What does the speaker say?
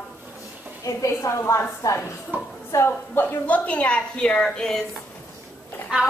And based on a lot of studies. So what you're looking at here is our